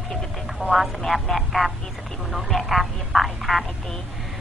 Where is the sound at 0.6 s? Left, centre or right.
Right.